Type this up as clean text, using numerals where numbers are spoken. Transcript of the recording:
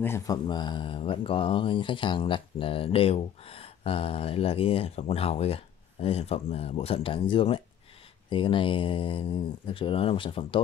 Cái sản phẩm mà vẫn có khách hàng đặt đều, đấy là cái sản phẩm con hàu kia kìa. Đây là sản phẩm bộ thận tráng dương đấy. Thì cái này thực sự nó là một sản phẩm tốt.